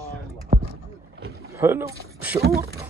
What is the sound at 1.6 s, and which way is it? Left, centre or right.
Speech, centre.